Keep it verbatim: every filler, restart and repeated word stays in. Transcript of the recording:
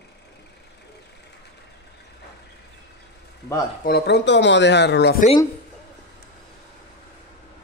Vale, por lo pronto vamos a dejarlo así.